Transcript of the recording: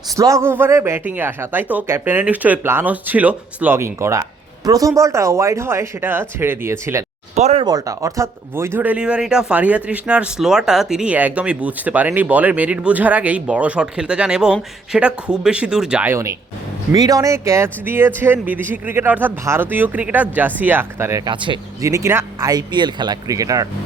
Slog ওভারে ব্যাটিংয়ে আসা, তাই তো ক্যাপ্টেনের নিশ্চয়ই প্ল্যান ছিল স্লগিং করা। প্রথম বলটা ওয়াইড হয়, সেটা ছেড়ে দিয়েছিলেন। পরের বলটা অর্থাৎ বৈধ ডেলিভারিটা ফারিহা তৃষ্ণার স্লোয়ারটা তিনি একদমই বুঝতে পারেননি। বলের মেরিট বোঝার আগেই বড় শট খেলতে যান এবং সেটা খুব বেশি দূর যায়ওনি। মিড অনে ক্যাচ দিয়েছেন বিদেশি ক্রিকেটার অর্থাৎ ভারতীয় ক্রিকেটার জাসিয়া আখতারের কাছে, যিনি কিনা আইপিএল খেলা ক্রিকেটার।